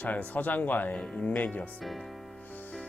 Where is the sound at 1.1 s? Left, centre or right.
Left.